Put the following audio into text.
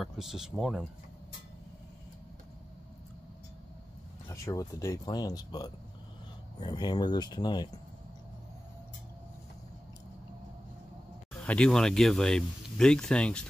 Breakfast this morning. Not sure what the day plans, but we're having hamburgers tonight. I do want to give a big thanks.